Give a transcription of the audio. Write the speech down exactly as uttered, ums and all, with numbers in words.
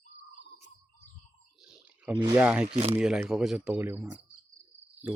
เขามีหญ้าให้กินมีอะไรเขาก็จะโตเร็วมาก ดู